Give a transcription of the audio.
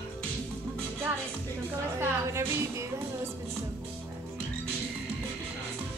You got it. Don't go as fast. Whenever you do that, it's been so fast.